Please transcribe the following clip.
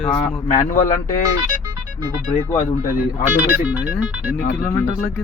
Manual అంటే నీకు break అది ఉంటుంది, ఆటోమేటిక్. ఎన్ని కిలోమీటర్లకి?